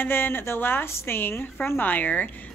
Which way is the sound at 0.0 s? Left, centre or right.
Left.